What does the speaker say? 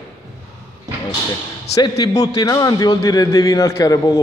Ok. Se ti butti in avanti vuol dire che devi inarcare poco.